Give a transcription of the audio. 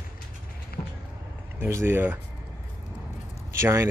There's the giant